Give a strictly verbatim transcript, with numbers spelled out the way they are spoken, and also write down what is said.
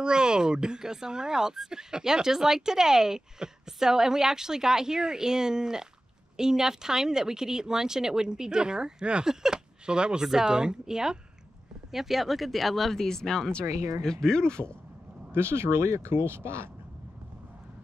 Road. Go somewhere else. Yep, just like today. So, and we actually got here in enough time that we could eat lunch and it wouldn't be dinner. Yeah. So that was a good so, thing. Yep. Yep, yep. Look at the, I love these mountains right here. It's beautiful. This is really a cool spot.